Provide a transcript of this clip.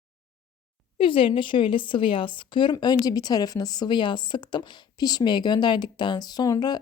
Üzerine şöyle sıvı yağ sıkıyorum. Önce bir tarafına sıvı yağ sıktım. Pişmeye gönderdikten sonra